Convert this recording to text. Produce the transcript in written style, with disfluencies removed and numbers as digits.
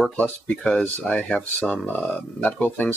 Plus because I have some medical things.